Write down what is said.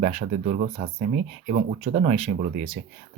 ব্যাসার্ধের দৈর্ঘ্য 7 সেমি এবং উচ্চতা 9 সেমি বলে দিয়েছে।